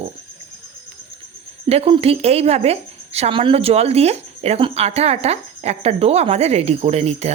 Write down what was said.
দেখুন, ঠিক এইভাবে সামান্য জল দিয়ে এরকম আঠা আঠা একটা ডো আমাদের রেডি করে নিতে।